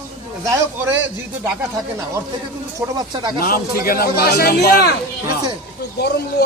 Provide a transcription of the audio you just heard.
যাই হোক, ওরে যেহেতু ঢাকা থাকে না, ওর থেকে কিন্তু ছোট বাচ্চা ঢাকা নাম, ঠিকানা, মোবাইল নাম্বার। ঠিক আছে।